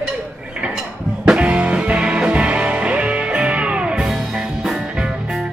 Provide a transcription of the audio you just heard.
(no speech)